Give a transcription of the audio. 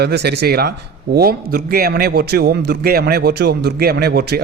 வந்து சரி செய்யலாம். ஓம் துர்க்கை அம்மனே போற்றி, ஓம் துர்க்கை அம்மனே போற்றி, ஓம் துர்க்கை அம்மனே போற்றி.